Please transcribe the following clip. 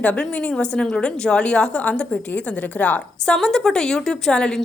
Double meaning வசனங்களுடன் ஜாலியாக அந்த பேட்டியை தந்திருக்கிறார். சம்பந்தப்பட்ட யூடியூப் சேனலின்